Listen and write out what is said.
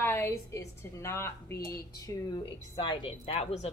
Guys, is to not be too excited. That was a